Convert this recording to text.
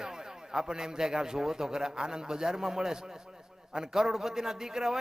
આપણને એમ થાય કે આ જોવો તો ખરા, આનંદ બજારમાં મળે છે. અને કરોડપતિના દીકરા હોય.